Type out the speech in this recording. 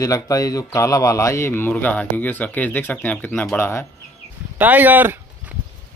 मुझे लगता है ये जो काला वाला है ये मुर्गा है, क्योंकि इसका केस देख सकते हैं आप कितना बड़ा है। टाइगर।